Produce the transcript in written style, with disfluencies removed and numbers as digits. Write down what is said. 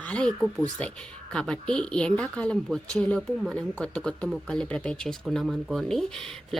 ఎక్కువ పూస్తాయి. కాబట్టి ఎండాకాలం వచ్చేలోపు మనం కొత్త కొత్త మొక్కల్ని ప్రిపేర్ చేసుకున్నాం అనుకోండి.